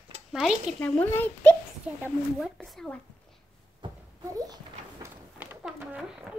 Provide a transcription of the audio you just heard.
Mari kita mulai tips cara membuat pesawat. Mari. Pertama,